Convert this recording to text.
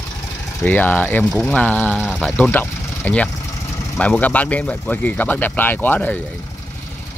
Vì em cũng phải tôn trọng anh em. Mai mốt các bác đến vậy, có khi các bác đẹp trai quá rồi.